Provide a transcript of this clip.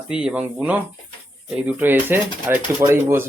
এবং বুনো এই দুটো এসে আর একটু পরেই বসবে।